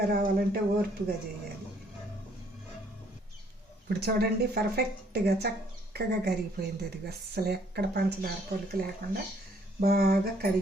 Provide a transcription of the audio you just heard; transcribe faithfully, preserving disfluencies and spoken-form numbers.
రావాలంటే ఓర్పుగా చేయాలి. ఇప్పుడు చూడండి, పర్ఫెక్ట్గా చక్కగా కరిగిపోయింది. అది అస్సలు ఎక్కడ పంచదార పలుకు లేకుండా బాగా కరిగి.